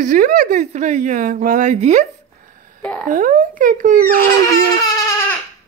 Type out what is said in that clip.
Радость моя. Молодец. Да. А, какой молодец.